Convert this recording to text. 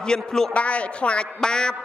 ហ៊ានភ្លក់ដែរ ខ្លាចបាប។